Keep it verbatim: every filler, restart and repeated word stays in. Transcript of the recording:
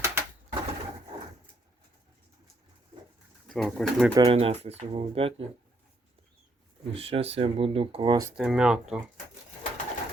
Так, ось ми перенесли цю голубятню. І зараз я буду класти м'яту.